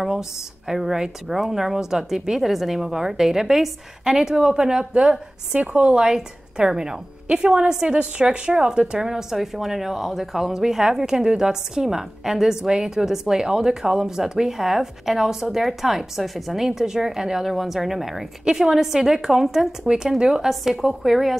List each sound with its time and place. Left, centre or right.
0.7 s a woman's voice: centre; by 5.9 s right
5.9 s a woman's voice: centre
19.9 s speech: centre